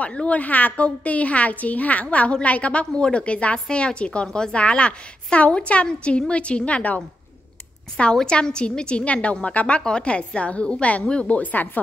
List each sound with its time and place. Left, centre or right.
0.0 s a woman's voice: centre
8.0 s a woman's voice: centre